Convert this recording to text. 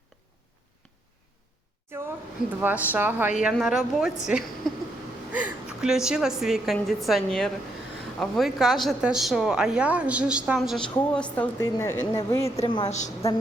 Все, два шага, і я на роботі. Включила свій кондиціонер. А ви кажете, що а як же ж там же ж хостел, ти не витримаєш. Да.